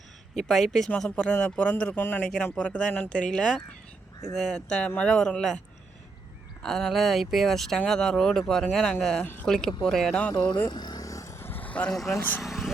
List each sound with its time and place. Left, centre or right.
0.3 s speech: centre
3.2 s speech: centre
6.6 s speech: centre
9.2 s speech: left
9.5 s speech: centre
10.3 s speech: left
11.0 s music: left
11.3 s vehicle: left
11.9 s speech: centre
12.4 s vehicle: centre